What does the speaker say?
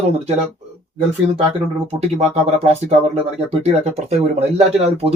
തോന്നുന്നു ചില ഗൾഫിൽ നിന്ന് പാക്കറ്റ് കൊണ്ടുവരുമ്പോൾ പൊട്ടിക്കുമ്പോൾ ആ കവർ, പ്ലാസ്റ്റിക് കവറിൽ അല്ലെങ്കിൽ ആ പെട്ടിയിലൊക്കെ പ്രത്യേക ഒരു മണം. എല്ലാറ്റിനും ആ ഒരു പൊതു.